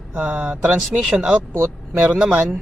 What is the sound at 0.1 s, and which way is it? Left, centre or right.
Speech, right.